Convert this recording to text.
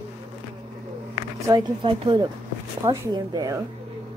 So like if I put a plushie in there.